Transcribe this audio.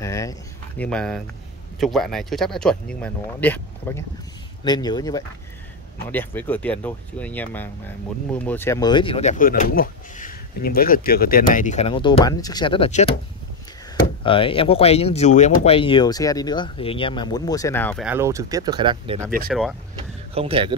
Đấy, nhưng mà chục vạn này chưa chắc đã chuẩn, nhưng mà nó đẹp các bác nhé. Nên nhớ như vậy, nó đẹp với cửa tiền thôi, chứ anh em mà muốn mua xe mới thì nó đẹp hơn là đúng rồi. Nhưng với cửa tiền này thì khả năng ô tô bán chiếc xe rất là chết. Đấy, em có quay những, dù em có quay nhiều xe đi nữa thì anh em mà muốn mua xe nào phải alo trực tiếp cho Khải Đăng để làm việc xe đó, không thể cứ.